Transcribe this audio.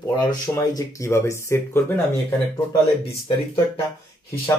পড়ার সময় যে কিভাবে সেট করবেন, আমি এখানে টোটালে বিস্তারিত একটা হিসাব।